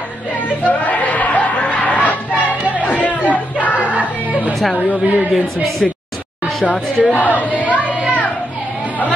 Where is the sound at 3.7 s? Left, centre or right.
Right.